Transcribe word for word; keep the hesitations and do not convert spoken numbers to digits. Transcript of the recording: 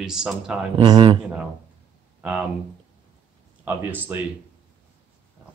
Sometimes, mm-hmm. you know, um, obviously.